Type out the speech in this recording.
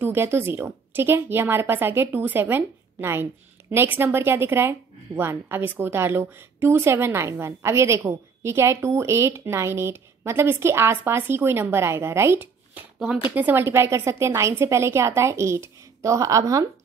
2 गया तो 0। ठीक है, ये हमारे पास आ गया 279। नेक्स्ट नंबर क्या दिख रहा है? 1। अब इसको उतार लो, 2791। अब ये देखो ये क्या है? 2898, मतलब इसके आसपास ही कोई नंबर आएगा, राइट। तो हम कितने से मल्टीप्लाई कर सकते हैं? 9 से पहले क्या आता है? 8। तो अब हम